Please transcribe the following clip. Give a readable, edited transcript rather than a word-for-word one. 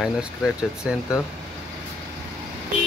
Minor scratch at center.